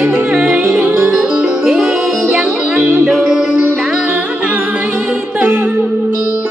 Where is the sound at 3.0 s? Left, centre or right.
Centre.